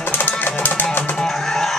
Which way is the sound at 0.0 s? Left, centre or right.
Left.